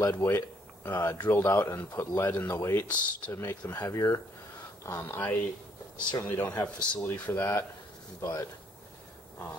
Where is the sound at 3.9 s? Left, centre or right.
Left.